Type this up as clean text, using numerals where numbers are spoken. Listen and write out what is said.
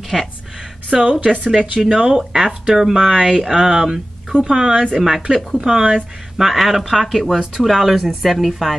Cats. So just to let you know, after my coupons and my clip coupons, my out-of-pocket was $2.75.